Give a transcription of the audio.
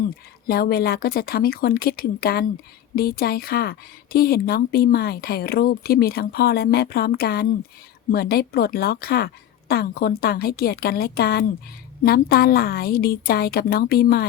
แล้วเวลาก็จะทำให้คนคิดถึงกัน ดีใจค่ะ ที่เห็นน้องปีใหม่ถ่ายรูปที่มีทั้งพ่อและแม่พร้อมกัน เหมือนได้ปลดล็อกค่ะ ต่างคนต่างให้เกียรติกันและกัน น้ำตาไหลดีใจกับน้องปีใหม่